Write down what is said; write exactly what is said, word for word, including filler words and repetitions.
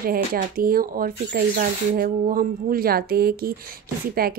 रह जाती हैं और फिर कई बार जो है वो हम भूल जाते हैं कि किसी पैकेट।